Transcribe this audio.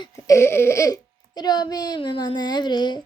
Robimy manewry.